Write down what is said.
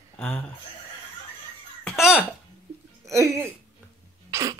Ah. Ah! Ay!